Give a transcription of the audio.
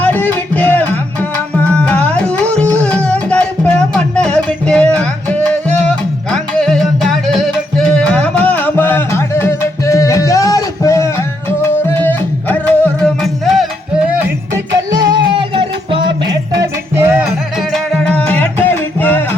விட்டு காரூரு கருப்ப மண்ண விட்டு. காங்கேயம் காடு விட்டு. ஆமா ஆமா. காடு விட்டு. எங்க இருப்ப? கரூர் மண்ணை விட்டு. திண்டுக்கல்லே கருப்பா மேட்ட விட்டு. மேட்ட விட்டு.